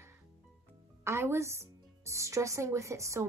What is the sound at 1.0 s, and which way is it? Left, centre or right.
A woman's voice, right.